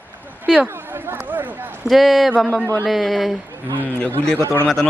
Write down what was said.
पियो। जय बम बम बोले। यो गुलियोको तोडमा त।